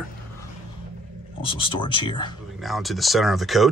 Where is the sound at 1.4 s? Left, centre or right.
Centre.